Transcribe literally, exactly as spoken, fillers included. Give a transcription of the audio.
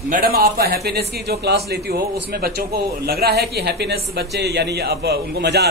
madam, आप happiness की जो क्लास लेती हो उसमें बच्चों को लग रहा है कि हैप्पीनेस बच्चे यानी अब उनको मजा आ